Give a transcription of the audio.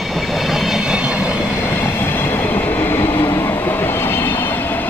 (no speech)